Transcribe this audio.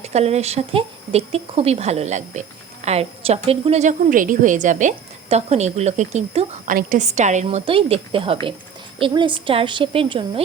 কালারের সাথে দেখতে খুবই ভালো লাগবে। আর চকলেটগুলো যখন রেডি হয়ে যাবে তখন এগুলোকে কিন্তু অনেকটা স্টারের মতোই দেখতে হবে। এগুলো স্টার শেপের জন্যই।